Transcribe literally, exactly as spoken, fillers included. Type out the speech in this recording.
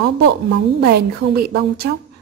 Có bộ móng bền, không bị bong tróc.